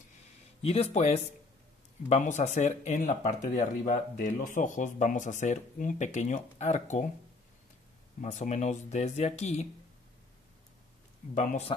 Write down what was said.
Y después vamos a hacer en la parte de arriba de los ojos, vamos a hacer un pequeño arco, más o menos desde aquí. Vamos